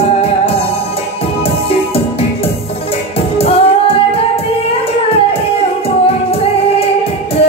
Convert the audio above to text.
Ôi, đã biết người yêu cuồng si.